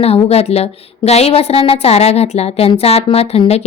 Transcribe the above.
न्हाऊ घातलं, गाई वासरांना चारा घातला, त्यांचा आत्मा थंड.